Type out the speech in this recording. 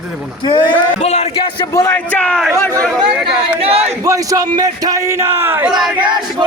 দেব না। Bowler gas বোলাই চাই, বৈষম্যের ঠাঁই নাই।